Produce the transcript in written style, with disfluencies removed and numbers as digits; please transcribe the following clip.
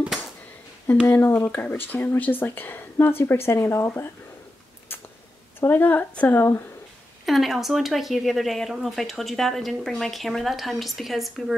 And then a little garbage can, which is like not super exciting at all, but that's what I got. So, and then I also went to IKEA the other day. I don't know if I told you that. I didn't bring my camera that time just because we were